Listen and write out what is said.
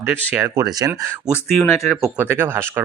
Update share করেছেন উস্তি ইউনাইটেডের পক্ষ থেকে ভাস্কর।